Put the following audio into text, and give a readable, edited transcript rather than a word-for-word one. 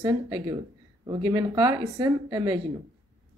Agrud. Wagi mi neqqar isem amagnu.